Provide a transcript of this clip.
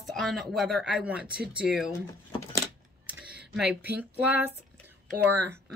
On whether I want to do my pink gloss or